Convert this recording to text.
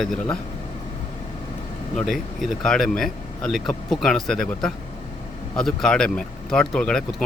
ಇದ್ದೀರಲ್ಲ ನೋಡಿ, ಇದು ಕಾಡೆಮ್ಮೆ. ಅಲ್ಲಿ ಕಪ್ಪು ಕಾಣಿಸ್ತಾ ಇದೆ ಗೊತ್ತಾ, ಅದು ಕಾಡೆಮ್ಮೆ. ತೋಟದೊಳಗಡೆ ಕುತ್ಕೊಂಡು.